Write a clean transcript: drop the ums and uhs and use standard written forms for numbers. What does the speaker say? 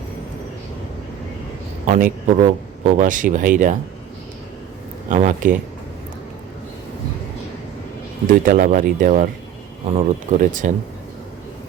অনেক প্রবাসী ভাইরা আমাকে দুইতলা বাড়ি দেওয়ার অনুরোধ করেছেন।